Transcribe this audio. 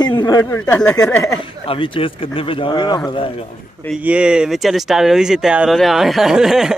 बहुत उल्टा लग रहा है। अभी चेस करने पे जाओगे ना मजा आएगा। ये मिचेल स्टार्क अभी से तैयार हो रहे हैं।